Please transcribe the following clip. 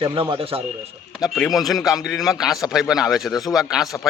તેમના માટે સારું રહેશે. ના, પ્રી મોન્સૂન કામગીરીમાં કાંસ સફાઈ પણ આવે છે, તો શું આ કાંસ સફાઈ?